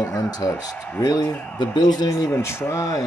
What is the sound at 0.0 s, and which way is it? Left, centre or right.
Speech, left.